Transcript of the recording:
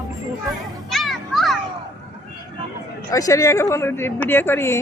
ঐশ্বরিয়াকে phone video করি।